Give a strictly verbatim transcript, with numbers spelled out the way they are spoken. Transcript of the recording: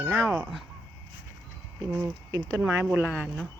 เน่า เป็นเป็นต้นไม้โบราณเนาะ